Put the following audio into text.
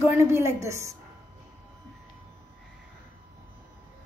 Going to be like this.